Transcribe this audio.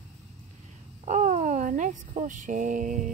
Oh, nice cool shade.